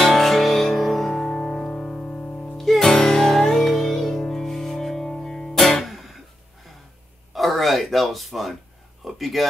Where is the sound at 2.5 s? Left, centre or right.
Centre.